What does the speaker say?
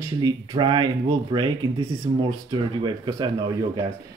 Dry and will break, and this is a more sturdy way because I know you guys.